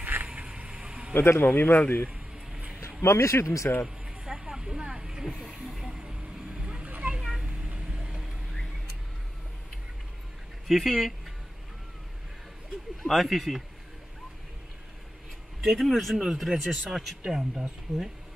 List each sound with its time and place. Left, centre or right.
0.0 s vehicle: right
0.3 s vehicle: centre
1.1 s speech: left
2.8 s speech: left
3.8 s vehicle: centre
5.7 s vehicle: centre
5.9 s vehicle: centre
7.2 s cat: centre
7.4 s cat: right
7.9 s vehicle: centre
10.7 s speech: centre
13.0 s speech: centre
15.6 s speech: centre